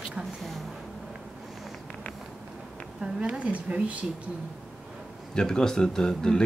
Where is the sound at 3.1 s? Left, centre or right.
Right.